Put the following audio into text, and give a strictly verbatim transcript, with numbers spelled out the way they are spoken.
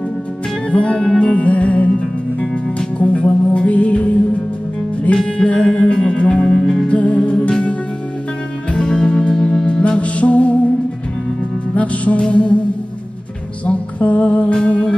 Vent mauvais, qu'on voit mourir les fleurs blondes. Marchons, marchons encore.